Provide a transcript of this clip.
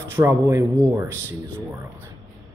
Trouble and wars in this world.